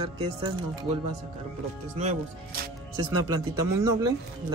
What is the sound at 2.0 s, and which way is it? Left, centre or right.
Speech, right.